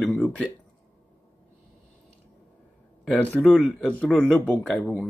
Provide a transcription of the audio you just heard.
လူမျိုးဖြစ်အဲသူတို့လုပ်ပုံကိုင်ပုံ။